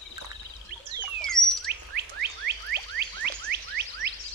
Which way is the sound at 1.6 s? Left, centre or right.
Right.